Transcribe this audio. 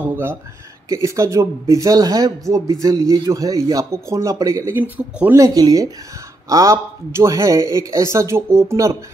होगा कि इसका जो बिजल है वो बिजल ये जो है ये आपको खोलना पड़ेगा। लेकिन इसको खोलने के लिए आप जो है एक ऐसा जो ओपनर